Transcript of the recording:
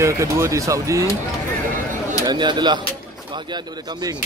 Kedua di Saudi. Dan ini adalah sebahagian daripada kambing.